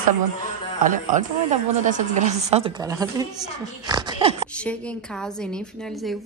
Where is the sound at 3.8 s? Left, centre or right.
Centre.